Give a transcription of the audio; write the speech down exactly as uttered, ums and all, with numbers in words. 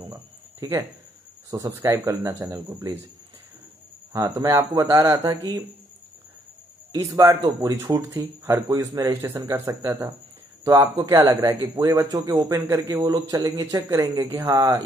दूंगा, ठीक है। सो सब्सक्राइब कर लेना चैनल को प्लीज। हाँ, तो मैं आपको बता रहा था कि इस बार तो पूरी छूट थी, हर कोई उसमें रजिस्ट्रेशन कर सकता था। तो आपको क्या लग रहा है कि पूरे बच्चों के ओपन करके वो लोग चलेंगे, चेक करेंगे कि हाँ।